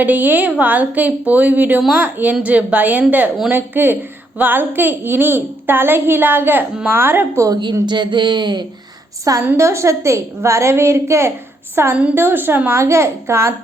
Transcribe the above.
இப்படியே வாழ்க்கை போய்விடுமா என்று பயந்த உனக்கு வாழ்க்கை இனி தலைகீழாக மாறப்போகின்றது. சந்தோஷத்தை வரவேற்க சந்தோஷமாக.